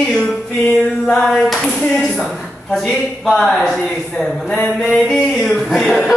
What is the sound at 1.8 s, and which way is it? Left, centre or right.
Speech, centre.